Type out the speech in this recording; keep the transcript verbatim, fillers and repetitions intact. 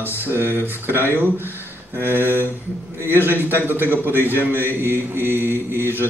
Nas w kraju. Jeżeli tak do tego podejdziemy i, i, i że